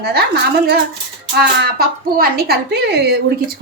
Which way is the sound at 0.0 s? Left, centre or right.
Right.